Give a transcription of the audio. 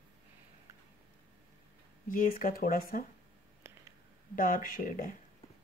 ये इसका थोड़ा सा डार्क शेड है।